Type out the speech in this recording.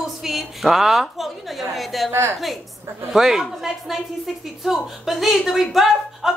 Feed. Uh-huh. Quote, you know your hair that long, please. Please. Malcolm X, 1962. Believe the rebirth of